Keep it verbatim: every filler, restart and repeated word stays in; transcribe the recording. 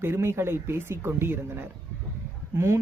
பெருமைகளை பேசிக்கொண்டு இருந்தனர். மூன்று.